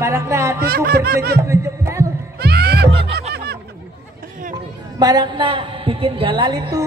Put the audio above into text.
Marakna hatiku berdenyut-denyut Nel. Marakna bikin galal itu.